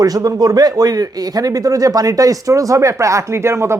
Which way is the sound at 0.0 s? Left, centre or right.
Right.